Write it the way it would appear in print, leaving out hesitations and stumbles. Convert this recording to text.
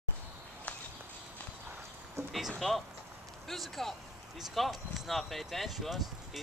He's a cop. Who's a cop? He's a cop. He's not paying attention to us.